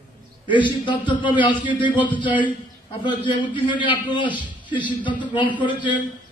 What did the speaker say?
এই সিদ্ধান্তক্রমে আজকে এটাই বলতে চাই, আপনার যে উদ্যোগে আপনারা সেই সিদ্ধান্ত গ্রহণ করেছেন।